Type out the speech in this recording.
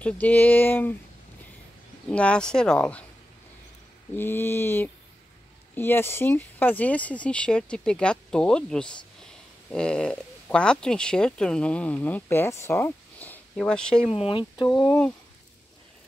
Na acerola. E assim fazer esses enxertos e pegar todos, 4 enxertos num pé só, eu achei muito.